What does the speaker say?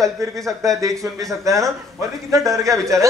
चल फिर भी सकता है, देख सुन भी सकता है ना। और भी कितना डर गया बेचारा।